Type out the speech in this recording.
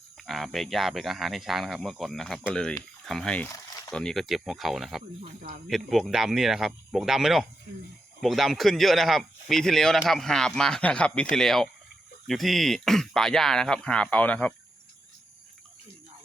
แบกหญ้าแบกอาหารให้ช้างนะครับ เมื่อก่อนนะครับ ก็เลยทำให้ตอนนี้ก็เจ็บหัวเข่านะครับ เห็ดปวกดำนี่นะครับปวกดำไหมเนาะ ปวกดำขึ้นเยอะนะครับ ปีที่แล้วนะครับ หาบมานะครับ ปีที่แล้ว อยู่ที่ ป่าหญ้านะครับ หาบเอานะครับ